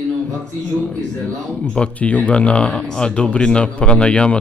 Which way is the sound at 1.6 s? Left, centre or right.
Centre.